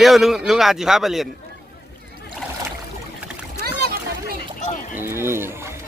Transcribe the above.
เดี๋ยวลุงอาจจะพาไปเรียน นี่